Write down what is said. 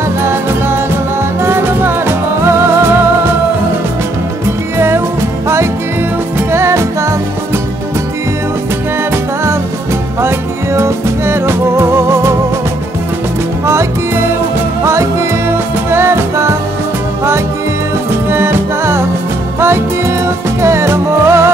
Que eu, ai que eu te quero tanto, que eu te quero tanto, ai que eu te quero amor. Ai que eu te quero tanto, ai que eu te quero tanto, ai que eu te quero amor.